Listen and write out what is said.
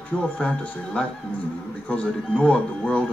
Pure fantasy lacked meaning because it ignored the world.